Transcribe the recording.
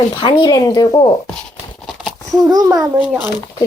바니랜드고 구루마는.